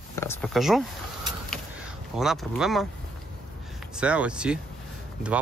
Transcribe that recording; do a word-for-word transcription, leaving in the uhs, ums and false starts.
Зараз покажу. Головна проблема — це оці два.